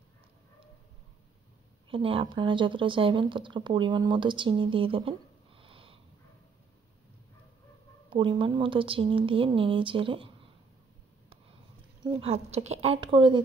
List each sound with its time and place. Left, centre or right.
1.9 s speech: right
8.1 s speech: right
12.0 s speech: right